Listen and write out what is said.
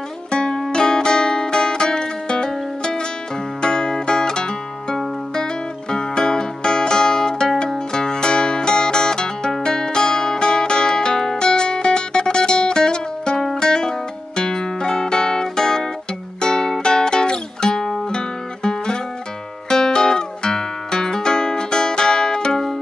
(no speech)